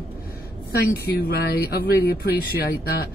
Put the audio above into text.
Thank you, Ray. I really appreciate that.